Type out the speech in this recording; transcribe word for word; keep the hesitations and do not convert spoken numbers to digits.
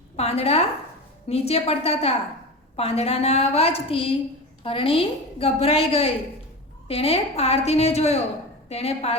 પાંદડા નીચે પડતા હતા. પાંદડાના અવાજથી હરણી ગભરાઈ ગઈ. તેણે પારધીને જોયો. તેણે.